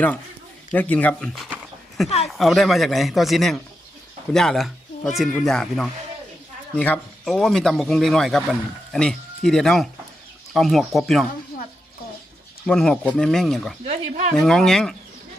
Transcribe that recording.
น้องเนี่ยกินครับ เอาได้มาจากไหนทอดซินแห้งคุณย่าเหรอทอดซินคุณย่าพี่น้อง นี่ครับโอ้มีตำบักหุ่งเล็กน้อยครับอันนี้ที่เด็ดเฮาเอาหัวกบพี่น้อง หัวกบ บนหัวกบแม่งแม่งอย่างก่อน เดี๋ยวที่ผ้า แมงงองแงง